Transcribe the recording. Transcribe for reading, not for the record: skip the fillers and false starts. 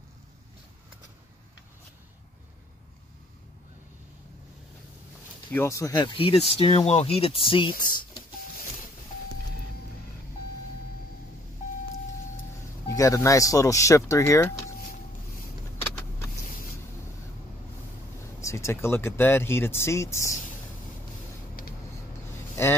You also have heated steering wheel, heated seats. You got a nice little shifter here. So you take a look at that, heated seats.